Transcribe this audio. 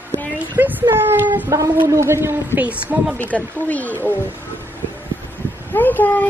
Merry Christmas! Baka mahulugan yung face mo. Mabigat to eh. Oh. Hi guys!